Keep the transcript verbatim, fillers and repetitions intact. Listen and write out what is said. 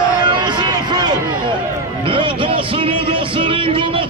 Ringo.